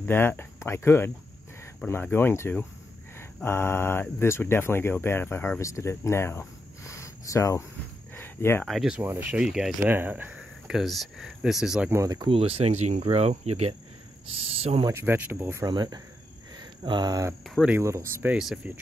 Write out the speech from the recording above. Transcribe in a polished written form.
That I could, but I'm not going to. This would definitely go bad if I harvested it now. So yeah, I just want to show you guys that, because this is like one of the coolest things you can grow. You'll get so much vegetable from it. Pretty little space if you